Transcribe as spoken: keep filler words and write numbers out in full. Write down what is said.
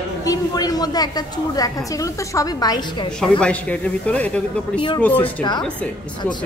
তিন ভরির মধ্যে একটা চূড় দেখাচ্ছে, এগুলো তো সবই বাইশ ক্যারেট। সবই বাইশ ক্যারেটের ভিতরে। এটা কিন্তু আপনার স্ক্রু সিস্টেম, ঠিক আছে? স্ক্রু।